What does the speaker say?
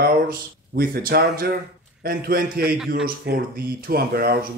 Hours with a charger and 28 euros for the 2 ampere hours.